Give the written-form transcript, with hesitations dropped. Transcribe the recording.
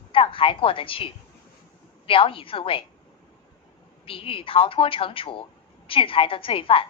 但还过得去。聊以自慰。比喻逃脱惩处、制裁的罪犯。